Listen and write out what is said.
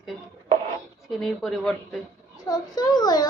চিনির পরিবর্তে। সবসময়।